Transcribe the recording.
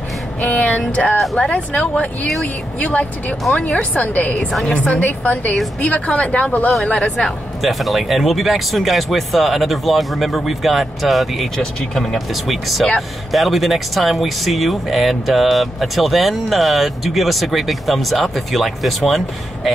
And let us know what you like to do on your Sundays, on your Sunday fun days. Leave a comment down below and let us know. Definitely. And we'll be back soon, guys, with another vlog. Remember, we've got the HSG coming up this week, so that'll be the next time we see you. And until then, do give us a great big thumbs up if you like this one.